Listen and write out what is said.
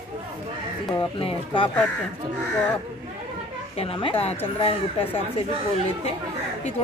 तो अपने कहाँ पर क्या नाम है, चंद्रायन गुप्ता साहब से भी बोल रहे थे कि।